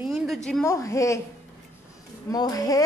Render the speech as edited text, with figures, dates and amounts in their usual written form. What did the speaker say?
Lindo de morrer. Morrer.